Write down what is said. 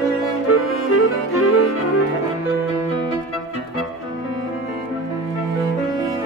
(no speech)